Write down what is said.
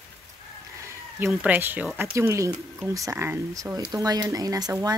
Yung presyo at yung link kung saan. So, ito ngayon ay nasa